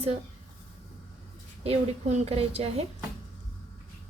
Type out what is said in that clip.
एवढी खून करायची आहे.